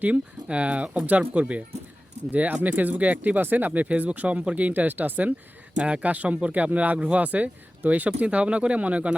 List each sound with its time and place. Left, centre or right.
0.0 s speech: right